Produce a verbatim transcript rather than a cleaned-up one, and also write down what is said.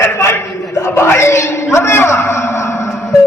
बाई, बाई. अरे वा.